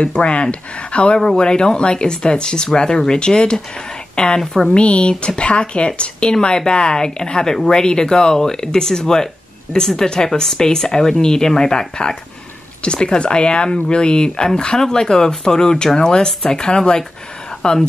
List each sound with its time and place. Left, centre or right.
0.0 s speech: left
4.1 s a sound: left
4.6 s speech: left